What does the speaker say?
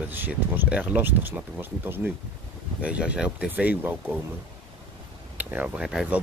Met de shit. Het was erg lastig, snap je? Het was niet als nu. Weet je, als jij op tv wou komen, ja, begrijp hij wel.